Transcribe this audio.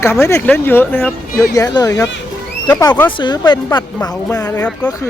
กรรมให้เด็กเล่นเยอะนะครับ เยอะแยะเลยครับ เจ้าเป่าก็ซื้อเป็นบัตรเหมามานะครับ ก็คือ